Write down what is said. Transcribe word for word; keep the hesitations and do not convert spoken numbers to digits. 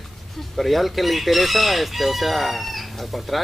Pero ya al que le interesa, este, o sea, al contrario.